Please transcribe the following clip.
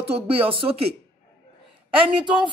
Tó gbé ọ sókè, ẹni tó ń.